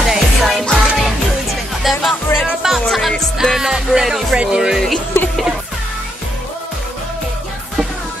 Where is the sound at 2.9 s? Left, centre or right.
Centre.